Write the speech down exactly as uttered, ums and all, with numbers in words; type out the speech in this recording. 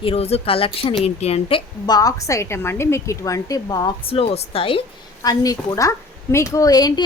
ఈరోజు కలెక్షన్ ఏంటి అంటే బాక్స్ ఐటమ్ అండి. మీకు ఇటువంటి బాక్స్లో వస్తాయి అన్నీ కూడా. మీకు ఏంటి.